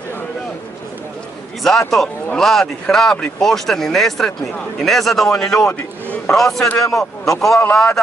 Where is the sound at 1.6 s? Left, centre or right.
Centre.